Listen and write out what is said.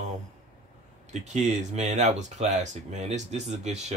The kids, man, that was classic, man. This is a good show.